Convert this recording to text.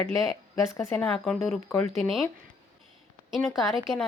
ಕಡಲೆ ಗಸಗಸೆನ ಹಾಕ್ಕೊಂಡು ರುಬ್ಕೊಳ್ತೀನಿ. ಇನ್ನು ಖಾರಕ್ಕೆ.